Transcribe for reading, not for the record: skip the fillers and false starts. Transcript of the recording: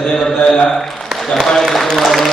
ಬರ್ತಾ ಇಲ್ಲ. ಚಪ್ಪಾಳೆ.